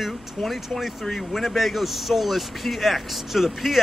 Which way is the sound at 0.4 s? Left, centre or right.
Centre.